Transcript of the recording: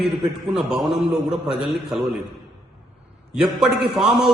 మీరు పెట్టుకున్న భవనంలో కూడా ప్రజల్ని కలవలేదు. ఎప్పటికీ ఫామ్.